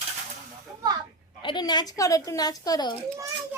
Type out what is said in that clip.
একটু নাচ করো, একটু নাচ করো।